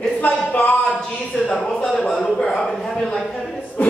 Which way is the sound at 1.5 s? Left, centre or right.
Centre.